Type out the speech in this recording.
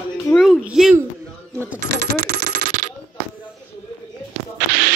Screw you, motherfucker.